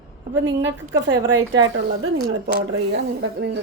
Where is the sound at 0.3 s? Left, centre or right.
Right.